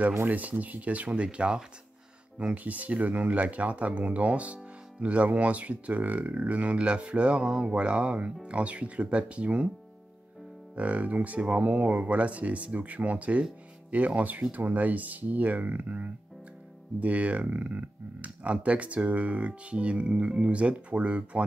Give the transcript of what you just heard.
Nous avons les significations des cartes. Donc ici, le nom de la carte, Abondance. Nous avons ensuite le nom de la fleur, hein, voilà. Ensuite, le papillon. Donc c'est vraiment, voilà, c'est documenté. Et ensuite, on a ici un texte qui nous aide pour